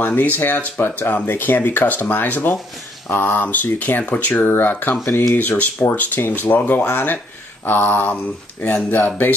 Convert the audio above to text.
On these hats, but they can be customizable. So you can put your company's or sports team's logo on it.